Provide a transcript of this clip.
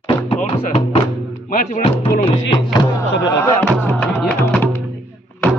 आउनुहोस् न, माथिबाट बोलाउनुहोस् कि सबै।